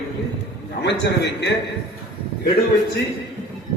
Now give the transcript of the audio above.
அமைச்சரவைக்கு கெடு வச்சு.